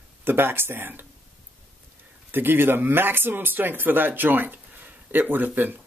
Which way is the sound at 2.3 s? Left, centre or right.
Right.